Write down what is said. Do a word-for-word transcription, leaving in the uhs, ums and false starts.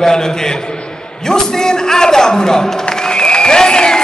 Elnökét, Justin Ádám urat! President.